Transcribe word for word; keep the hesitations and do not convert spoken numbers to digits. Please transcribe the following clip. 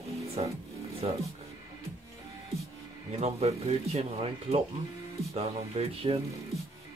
Zack, zack. Hier noch ein Bildchen reinkloppen. Da noch ein Bildchen.